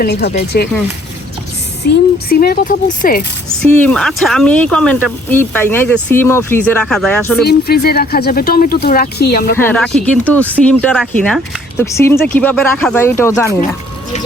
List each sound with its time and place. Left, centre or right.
0.0 s speech: left
2.1 s speech: left
3.6 s speech: centre
7.4 s speech: left
9.6 s speech: centre